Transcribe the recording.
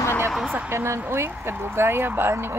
Man atong sakyanan uy, kadugaya ba ani uy.